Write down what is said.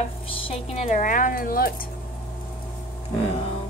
I've shaken it around and looked.